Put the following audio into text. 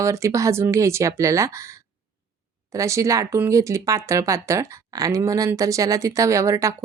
वरती भाजून घ्यायची आपल्याला. तर अशी लाटून घेतली पातळ पातळ आणि मग नंतरच्याला ती तव्यावर टाकून.